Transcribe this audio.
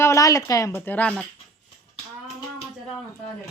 गावाला आल्यात काय आंबा ते रानात? मामाच्या रानात आले.